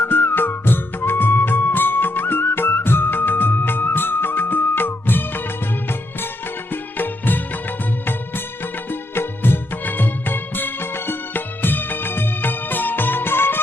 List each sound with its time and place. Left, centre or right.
0.0 s music: left
6.7 s music: left
8.9 s music: left